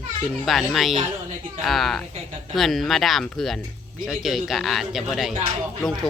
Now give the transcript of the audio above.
ขึ้นบ้านใหม่ เฮือนมาดามเพื่อน สาวเจยก็อาจจะบ่ได้ลงท